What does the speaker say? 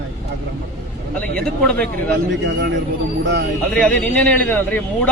ಆಗ್ರಹ ಮಾಡ್ತಾರೆ. ಅಲ್ಲ, ಎದಕ್ ಕೊಡ್ಬೇಕ್ರಿ? ವಾಲ್ಮೀಕಿ ಹಗರಣ ಇರ್ಬೋದು, ಮೂಡ. ಅಲ್ರಿ, ಅದೇ ನಿನ್ನೆನೆ ಹೇಳಿದನಲ್ರಿ, ಮೂಡ.